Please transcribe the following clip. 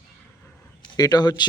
এটা হচ্ছে।